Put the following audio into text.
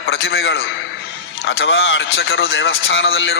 ಪ್ರತಿಮೆಗಳು ಅಥವಾ ಅರ್ಚಕರು ದೇವಸ್ಥಾನದಲ್ಲಿರುವ.